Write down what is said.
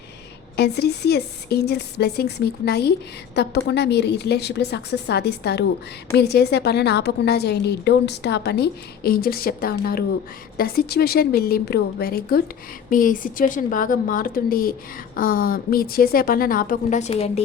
ఎన్సిసిఎస్ angels blessings మీకున్నాయి. తప్పకుండా మీరు ఈ రిలేషన్షిప్లో సక్సెస్ సాధిస్తారు. మీరు చేసే పనులను ఆపకుండా చేయండి. Don't stop అని ఏంజల్స్ చెప్తా ఉన్నారు. The situation will improve. Very good. Me situation బాగా మారుతుంది. మీరు చేసే పనులను ఆపకుండా చేయండి.